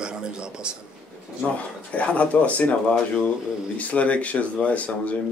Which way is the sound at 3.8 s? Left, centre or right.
Left.